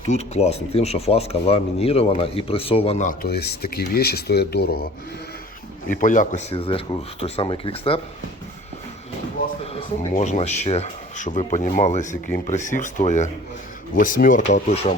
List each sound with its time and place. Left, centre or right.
0.0 s speech: left
5.9 s speech: left
10.2 s speech: left